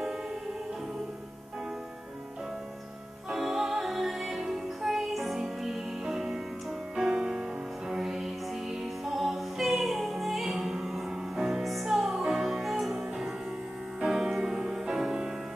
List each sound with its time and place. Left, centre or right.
3.3 s music: centre